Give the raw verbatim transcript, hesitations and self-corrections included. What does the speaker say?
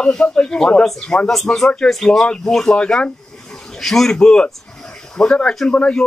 वंदस वंदस मज چھِ أسۍ لانگ بوٗٹ لاگان شُرۍ بٲژ، مگر اَسہِ چھُنہٕ بَنان۔